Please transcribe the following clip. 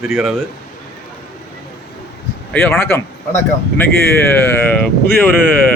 தெரிகிறது. ஐயா வணக்கம். வணக்கம். இன்னைக்கு புதிய ஒரு